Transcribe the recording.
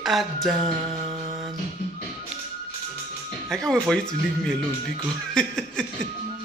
Are done. I can't wait for you to leave me alone, Biko.